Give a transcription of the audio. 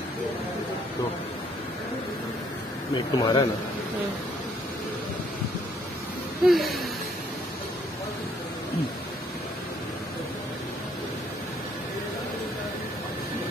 तो एक तुम्हारा है ना।